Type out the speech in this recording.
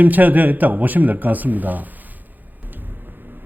침체되어 있다고 보시면 될 것 같습니다.